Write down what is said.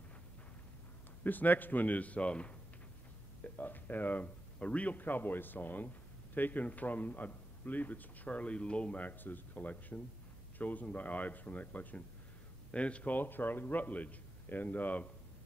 This next one is a real cowboy song taken from, I believe it's Charlie Lomax's collection, chosen by Ives from that collection, and it's called Charlie Rutledge. And